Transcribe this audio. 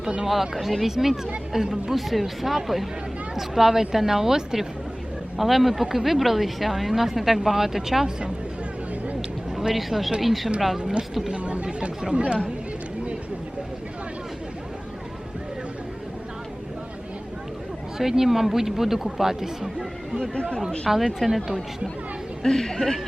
Панувала, каже, візьміть з бабусею сапи, сплавайте на острів. Але ми поки вибралися, і у нас не так багато часу. Вирішила, що іншим разом, наступним, мабуть, так зробимо. Да. Сьогодні, мабуть, буду купатися, Вода хороша. але це не точно.